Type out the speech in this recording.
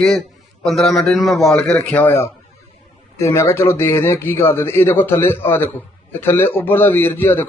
15 منٹ ایہنوں میں ابال کے رکھیا ہویا تے میں کہیا چلو دیکھدے آں کی کردے۔ تے ایہہ دیکھو تھلے، آہ دیکھو، ایہہ تھلے ابھردا ویر جی، آہ دیکھو۔